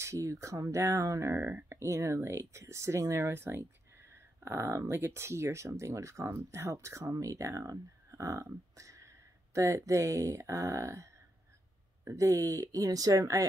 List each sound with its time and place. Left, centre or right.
0.0 s speech: right
1.8 s speech: right